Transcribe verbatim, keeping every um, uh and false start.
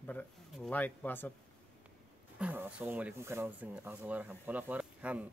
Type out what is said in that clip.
Bir like basıp. Ассалаумағалейкум, каналымыздың ағзалары һәм қонақлары һәм.